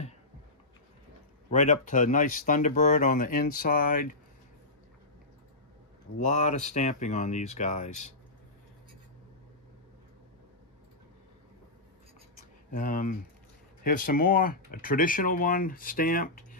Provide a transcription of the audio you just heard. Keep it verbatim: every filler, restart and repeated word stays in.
Right up to a nice Thunderbird on the inside. A lot of stamping on these guys. Um, here's some more, a traditional one stamped.